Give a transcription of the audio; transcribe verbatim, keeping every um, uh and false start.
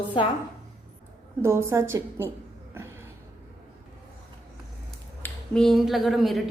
దోశ దోశ చట్నీ. మీ ఇంట్లో కూడా మీరు.